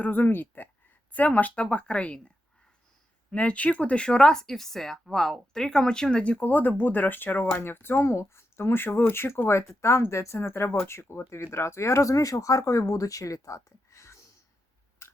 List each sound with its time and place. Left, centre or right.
0.0 s speech: left; by 2.3 s centre
3.3 s speech: left
15.0 s a sound: left